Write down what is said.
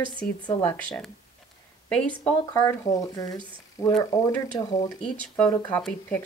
Seed selection. Baseball card holders were ordered to hold each photocopied picture.